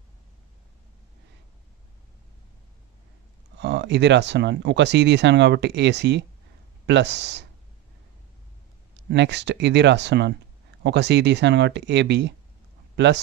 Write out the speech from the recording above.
ఇది రాస్తున్నాను, ఒక సి తీసాను కాబట్టి AC plus, next ఇది రాస్తున్నాను, ఒక సి తీసాను కాబట్టి ఏబి ప్లస్.